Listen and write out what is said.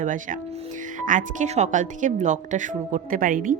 ভালোবাসা। আজকে সকাল থেকে ব্লগটা শুরু করতে পারিনি।